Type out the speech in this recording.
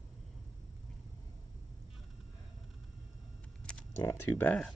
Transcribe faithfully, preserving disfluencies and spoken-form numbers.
Not too bad.